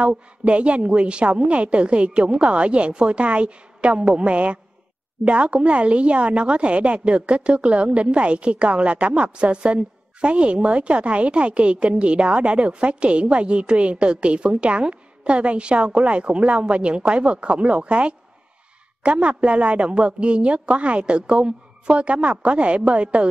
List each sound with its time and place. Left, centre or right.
0.0 s a woman's voice: right